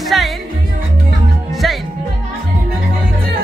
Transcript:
Shine. Shine.